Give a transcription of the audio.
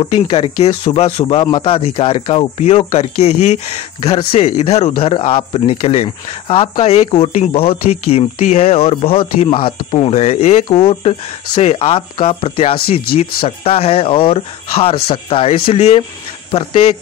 Voting करके सुबह सुबह मताधिकार का उपयोग करके ही घर से इधर उधर आप निकलें। आपका एक वोटिंग बहुत ही कीमती है और बहुत ही महत्वपूर्ण है। एक वोट से आपका प्रत्याशी जीत सकता है और हार सकता है, इसलिए प्रत्येक।